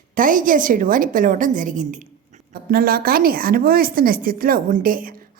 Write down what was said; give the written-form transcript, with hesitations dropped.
తైజసుడు అని పిలవడం జరిగింది. స్వప్నలోకాన్ని అనుభవిస్తున్న స్థితిలో ఉండే.